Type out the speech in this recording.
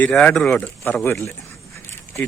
Virat road പറവൂരിൽ. ഈ